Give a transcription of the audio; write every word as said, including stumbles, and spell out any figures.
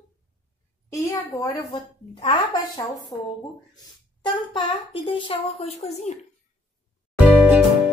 E agora eu vou abaixar o fogo, tampar e deixar o arroz cozinhar.